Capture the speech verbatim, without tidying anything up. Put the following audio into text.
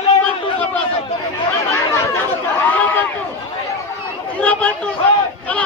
Zero point two. Zero point two.